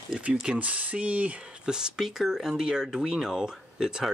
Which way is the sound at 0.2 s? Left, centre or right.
Right.